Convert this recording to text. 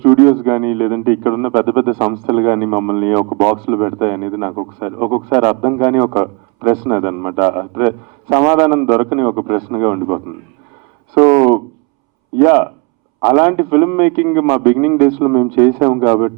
Studios కానీ లేదంటే ఇక్కడ ఉన్న పెద్ద పెద్ద సంస్థలు కానీ మమ్మల్ని ఒక బాక్స్లో పెడతాయి అనేది నాకు ఒక్కొక్కసారి అర్థం కాని ఒక ప్రశ్న అదనమాట. సమాధానం దొరకని ఒక ప్రశ్నగా ఉండిపోతుంది. సో యా, అలాంటి ఫిల్మ్ మేకింగ్ మా బిగినింగ్ డేస్లో మేము చేసాము కాబట్టి.